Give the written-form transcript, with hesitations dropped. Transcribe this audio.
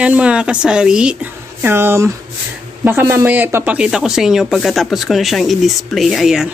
Ayan mga kasari, baka mamaya ipapakita ko sa inyo pagkatapos ko na siyang i-display. Ayan.